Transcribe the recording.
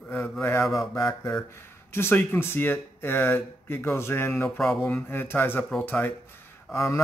that I have out back there, just so you can see it. It goes in no problem, and it ties up real tight. I'm